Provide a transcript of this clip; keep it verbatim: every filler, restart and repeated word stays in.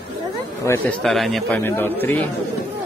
В этой стороне помидор три.